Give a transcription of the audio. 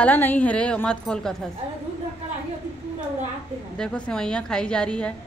वाला नहीं है रे, मत खोल कथस। देखो सेवइयाँ खाई जा रही है।